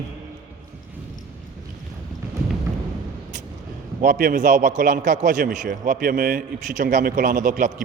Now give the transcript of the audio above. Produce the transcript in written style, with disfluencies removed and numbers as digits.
Łapiemy za oba kolanka, kładziemy się. Łapiemy i przyciągamy kolano do klatki.